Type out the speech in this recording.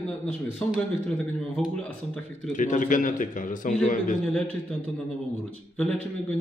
Znaczy, są gołębie, które tego nie mają w ogóle, a są takie, które Czyli też genetyka, że są gołębie. Ile go nie leczyć, to on to na nowo wróci. Wyleczymy go,